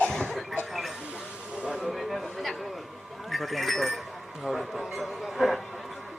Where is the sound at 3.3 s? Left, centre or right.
Centre.